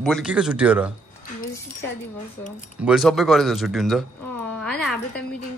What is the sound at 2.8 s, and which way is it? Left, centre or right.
A man's voice, centre.